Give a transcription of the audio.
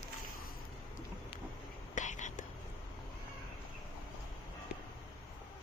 काय खातो?